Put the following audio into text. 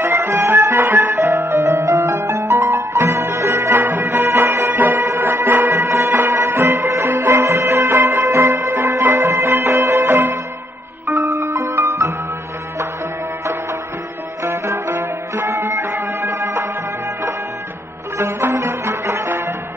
(no speech)